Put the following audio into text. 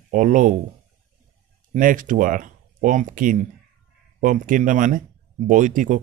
ଅଲଉ। Next ward ପମ୍ପକିନ୍। ପମ୍ପକିନ୍ର ମାନେ ବୋଇତି।